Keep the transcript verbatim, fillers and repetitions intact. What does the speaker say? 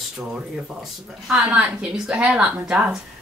Story of Oscar. I like him. He's got hair like my dad.